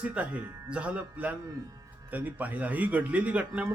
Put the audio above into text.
आहे. झालं, प्लॅन त्यांनी पाहिला. ही घडलेली घटना.